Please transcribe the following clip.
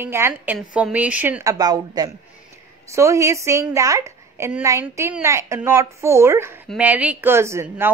And information about them. So he is saying that in 1904, Mary Curzon. Now